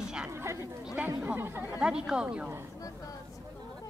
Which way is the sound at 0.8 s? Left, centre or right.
Centre.